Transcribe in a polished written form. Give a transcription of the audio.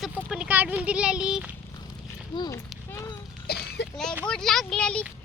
पप्पाने काढून दिलेली. लय गोड लागलेली.